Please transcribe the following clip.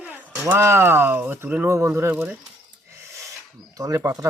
Wow, তুলে নেবো বন্ধুরা। এবারে তলের পাতাটা।